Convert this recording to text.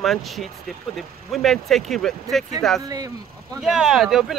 Man cheats, they put the women take it as blame upon themselves. They'll be.